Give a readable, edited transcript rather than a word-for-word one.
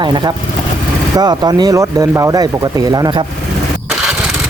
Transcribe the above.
นะครับ ก็ตอนนี้รถเดินเบาได้ปกติแล้วนะครับ